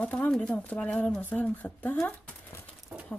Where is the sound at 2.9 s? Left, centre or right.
Right.